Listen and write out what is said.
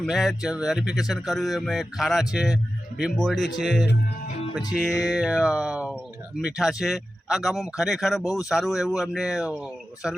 મેં વેરિફિકેશન કર્યું, એમાં ખારા છે, ભીમબોરડી છે, પછી મીઠા છે. આ ગામોમાં ખરેખર બહુ સારું એવું એમને સર્વે.